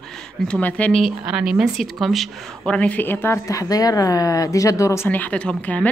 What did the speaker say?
نتوما ثاني راني ما نسيتكمش، وراني في إطار تحضير déjà الدروس راني حطيتهم كامل.